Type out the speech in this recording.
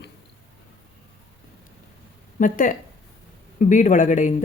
ಮತ್ತು ಬೀಡ್ ಒಳಗಡೆಯಿಂದ.